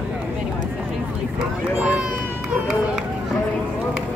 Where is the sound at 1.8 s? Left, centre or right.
Centre.